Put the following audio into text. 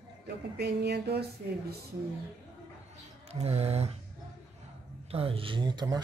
Tô com peninha de você, bichinho. É. Tadinho, tá.